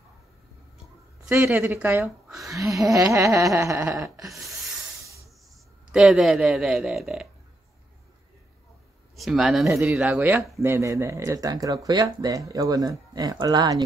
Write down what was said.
세일 해드릴까요? 네네네네네네. 10만원 해드리라고요? 네네네. 일단 그렇고요. 네, 요거는 네, 올라.